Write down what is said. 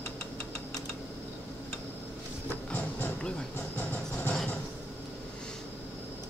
Oh, the blue one. It's not bad.